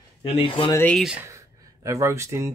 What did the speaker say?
You'll need one of these, a roasting